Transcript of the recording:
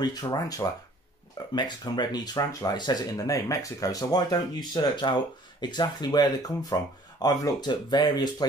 Tarantula, Mexican Redknee Tarantula. It says it in the name, Mexico. So why don't you search out exactly where they come from? I've looked at various places.